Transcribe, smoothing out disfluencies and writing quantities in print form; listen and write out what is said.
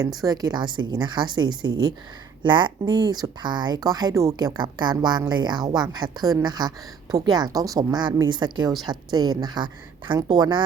เป็นเสื้อกีฬาสีนะคะสีสี และนี่สุดท้ายก็ให้ดูเกี่ยวกับการวาง layout วาง pattern นะคะ ทุกอย่างต้องสมมาตรมีสเกลชัดเจนนะคะ ทั้งตัวหน้า